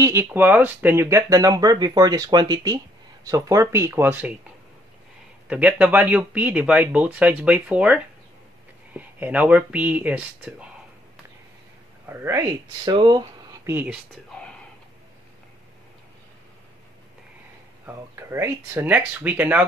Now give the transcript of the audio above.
Equals, then you get the number before this quantity. So 4p equals 8. To get the value of p, divide both sides by 4. And our p is 2. Alright, so p is 2. Alright, so next we can now